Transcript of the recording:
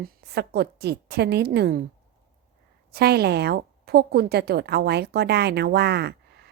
สะกดจิตชนิดหนึ่ง ใช่แล้ว พวกคุณจะจดเอาไว้ก็ได้นะว่า